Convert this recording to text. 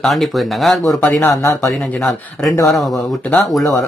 தாண்டி போயிருந்தாங்க. ஒரு 14 நாள் 15 நாள் 2 வாரம் விட்டு தான் உள்ள வர.